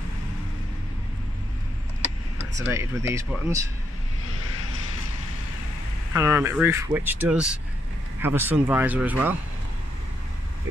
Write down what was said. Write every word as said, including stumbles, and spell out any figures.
Activated with these buttons. Panoramic roof, which does have a sun visor as well. It